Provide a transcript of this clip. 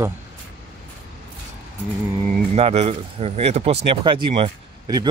Надо, это просто необходимо.